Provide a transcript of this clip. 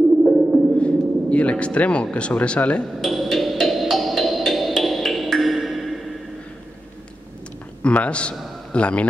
Y el extremo que sobresale más lámina.